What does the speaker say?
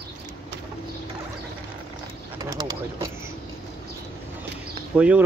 Dos agujeros. Pues yo creo.